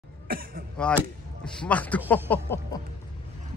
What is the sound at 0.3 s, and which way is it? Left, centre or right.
Speech, right.